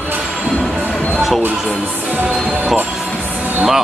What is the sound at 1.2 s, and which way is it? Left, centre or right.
Speech, centre.